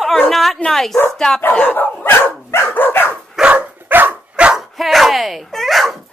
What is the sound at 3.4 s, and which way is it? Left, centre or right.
Dog, right.